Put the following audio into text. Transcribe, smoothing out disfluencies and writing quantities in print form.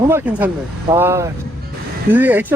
정말 괜찮네. 아, 이 액션.